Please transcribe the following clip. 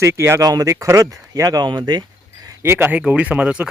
एक या गावामध्ये, खरद या गावामध्ये एक आहे गवळी समाजाचं.